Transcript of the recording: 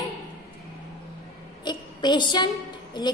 એક પેશન્ટ એટલે.